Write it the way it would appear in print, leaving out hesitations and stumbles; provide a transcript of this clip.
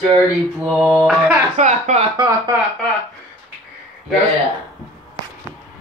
Dirty floors. Yeah.